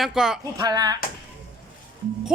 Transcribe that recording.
ยังเกาะ ผู้พละ